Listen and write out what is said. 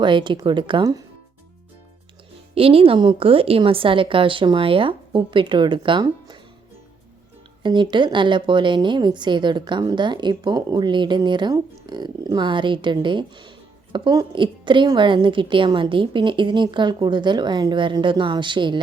വഴറ്റി കൊടുക്കാം. ഇനി നമുക്ക് ഈ മസാലയ്ക്കാവശ്യമായ ഉപ്പിട്ട് കൊടുക്കാം. എന്നിട്ട് നല്ല പോലെ തന്നെ മിക്സ് ചെയ്തെടുക്കാം. ഇതാ ഇപ്പോൾ ഉള്ളിയുടെ നിറം മാറിയിട്ടുണ്ട്. അപ്പോൾ ഇത്രയും വഴന്ന് കിട്ടിയാൽ മതി. പിന്നെ ഇതിനേക്കാൾ കൂടുതൽ വഴണ്ട് വരേണ്ടതൊന്നും ആവശ്യമില്ല.